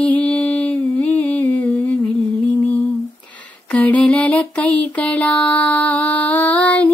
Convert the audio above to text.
വെള്ളി നീ കടലല കൈകളാൽ.